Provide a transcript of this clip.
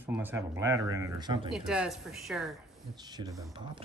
This one must have a bladder in it or something. It does for sure. It should have been popped.